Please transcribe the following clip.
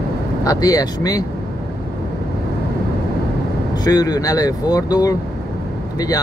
Hát ilyesmi. Sűrűn előfordul. Vigyázz!